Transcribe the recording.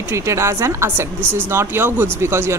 Treated as an asset. This is not your goods because you are